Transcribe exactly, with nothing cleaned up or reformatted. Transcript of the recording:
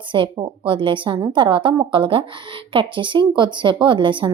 సేపు వదిలేసాను. తర్వాత ముక్కలుగా కట్ చేసి ఇంకొద్దిసేపు వదిలేసాను.